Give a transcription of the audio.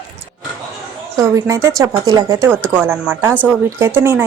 So వీటినైతే చపాతీలాగైతే ఒత్తుకోవాలన్నమాట. So వీటికైతే నేను